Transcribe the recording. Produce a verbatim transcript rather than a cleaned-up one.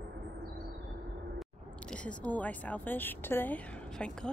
This is all I salvaged today, thank God.